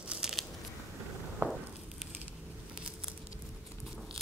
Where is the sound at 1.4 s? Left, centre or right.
Right.